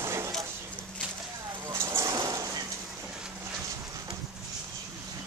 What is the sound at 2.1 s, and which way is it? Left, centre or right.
Dog, right.